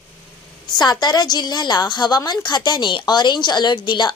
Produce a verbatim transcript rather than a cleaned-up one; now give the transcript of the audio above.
सातारा जिल्ह्याला हवामान खात्याने ऑरेंज अलर्ट दिला.